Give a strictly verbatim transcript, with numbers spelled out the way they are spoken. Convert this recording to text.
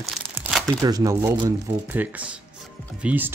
I think there's an Alolan Vulpix V-Star.